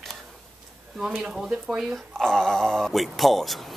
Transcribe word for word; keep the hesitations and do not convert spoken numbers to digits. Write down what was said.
You want me to hold it for you? Uh, wait, pause.